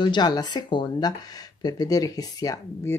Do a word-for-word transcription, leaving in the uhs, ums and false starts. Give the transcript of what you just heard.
Già la seconda per vedere che sia.